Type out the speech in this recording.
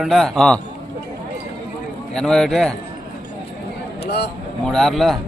2 81 36.